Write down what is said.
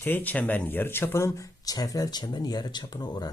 Teğet çemberin yarıçapının çevrel çemberin yarıçapına oranı.